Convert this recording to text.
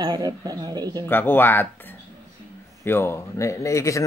Arep gak ngarep iki. Gak kuat. Yo, nek iki.